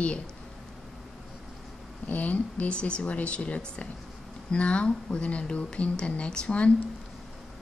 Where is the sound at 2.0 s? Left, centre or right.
Left.